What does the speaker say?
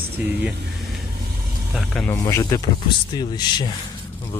Її. Так, а ну, може, де пропустили ще.